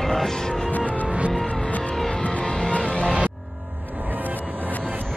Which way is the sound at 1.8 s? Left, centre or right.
Centre.